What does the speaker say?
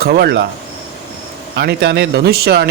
खवळला आणि त्याने धनुष्य आणि